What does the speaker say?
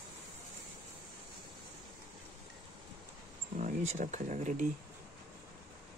Agi setup khaijak ready.